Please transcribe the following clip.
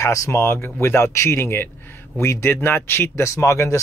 Smog without cheating it. We did not cheat the smog in this.